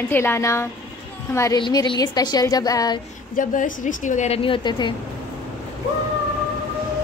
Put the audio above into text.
लाना हमारे लिए, मेरे लिए स्पेशल, जब सृष्टि वगैरह नहीं होते थे।